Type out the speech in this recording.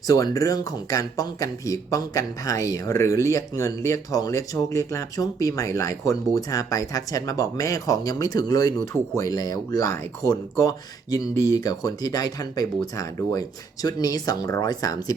ส่วนเรื่องของการป้องกันผีป้องกันภัย หรือเรียกเงินเรียกทองเรียกโชคเรียกลาภช่วงปีใหม่หลายคนบูชาไปทักแชทมาบอกแม่ของยังไม่ถึงเลยหนูถูกหวยแล้ว หลายคนก็ยินดีกับคนที่ได้ท่านไปบูชาด้วย ชุดนี้ 230